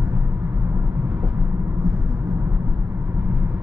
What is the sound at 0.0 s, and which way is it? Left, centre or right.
Vehicle, centre.